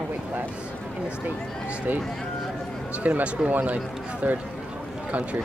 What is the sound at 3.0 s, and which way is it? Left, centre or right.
Speech, right.